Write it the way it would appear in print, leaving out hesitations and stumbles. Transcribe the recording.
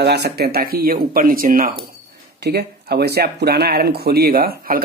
लगा सकते हैं ताकि ये ऊपर नीचे ना हो, ठीक है। अब वैसे आप पुराना आयरन खोलिएगा, हल्का।